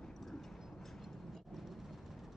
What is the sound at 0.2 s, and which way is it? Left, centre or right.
Vehicle, centre.